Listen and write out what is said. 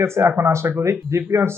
গেছে। এখন আশা করি ডিপিআর।